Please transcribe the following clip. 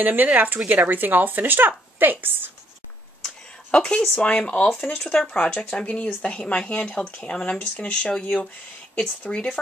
In a minute after we get everything all finished up. Thanks. Okay, so I am all finished with our project. I'm going to use my handheld cam, and I'm just going to show you it's three different.